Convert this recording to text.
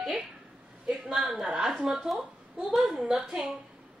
It, इतना नाराज मत हो। Who was nothing.